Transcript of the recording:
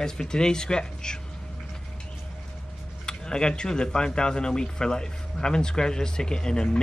As for today's scratch, I got two of the 5,000 a week for life. I haven't scratched this ticket in a minute.